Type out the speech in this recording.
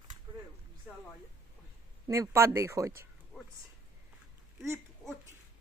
Взяла я. Не впади хоч. Оце. Ліп, от.